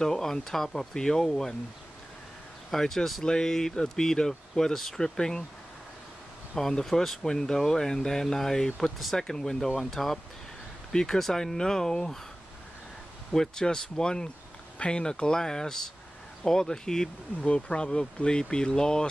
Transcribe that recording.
On top of the old one. I just laid a bead of weatherstripping on the first window, and then I put the second window on top, because I know with just one pane of glass all the heat will probably be lost.